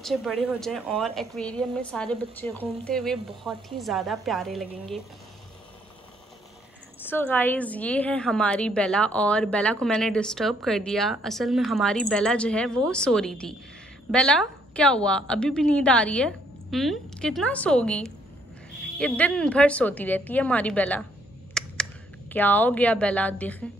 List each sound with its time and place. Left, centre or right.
0.0 s a woman's voice: centre
7.0 s a woman's voice: centre
21.6 s a sound: centre
22.3 s a woman's voice: centre